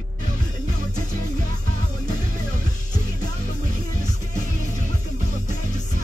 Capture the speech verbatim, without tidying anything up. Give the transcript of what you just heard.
And your attention, yeah, I want in the middle. Take it up and we hit the stage. Wrecking ball effect.